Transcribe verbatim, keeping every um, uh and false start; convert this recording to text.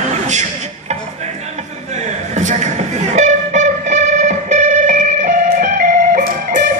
Czekaj.